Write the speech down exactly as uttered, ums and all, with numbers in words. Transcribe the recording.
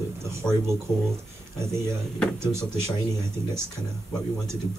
The horrible cold. I think, yeah, in terms of The Shining, I think that's kind of what we wanted to bring.